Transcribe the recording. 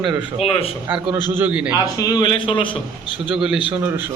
1500। 1500। আর কোনো সুযোগই নেই। আর সুযোগ হলে 1600। সুযোগ হলে 1600।